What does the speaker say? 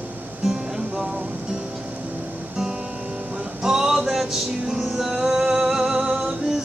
And gone. When all that you love is.